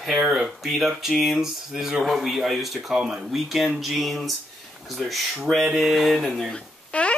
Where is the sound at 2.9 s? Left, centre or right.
Centre.